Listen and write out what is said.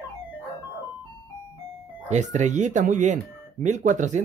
Estrellita, muy bien. 1400.